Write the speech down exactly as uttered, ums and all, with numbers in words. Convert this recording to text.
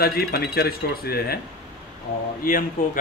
जी furniture store से हैं और ये हमको।